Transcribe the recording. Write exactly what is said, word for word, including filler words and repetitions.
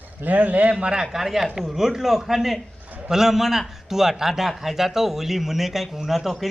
લે લે મારા કાળિયા, તું રોટલો ખાને. ભલા માણા, તું આ ટાઢા ખાઈ જા તો ઓલી મને કાંઈક ઉના તો કરી.